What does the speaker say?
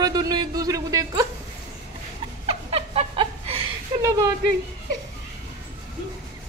दोनों एक दूसरे को देखकर। भाग गई।